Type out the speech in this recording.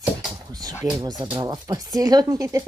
Хочет, чтобы я его забрала в постель. Он не.